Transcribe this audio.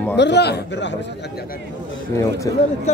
بالراحة بالراحة. 100.